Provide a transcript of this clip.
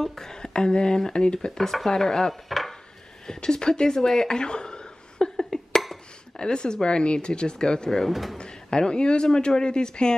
And then I need to put this platter up. Just put these away. I don't, this is where I need to just go through. I don't use a majority of these pans.